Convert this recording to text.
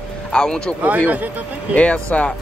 Aonde ocorreu essa